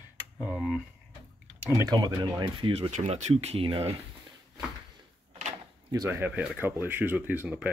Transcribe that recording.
And they come with an inline fuse, which I'm not too keen on, because I have had a couple issues with these in the past.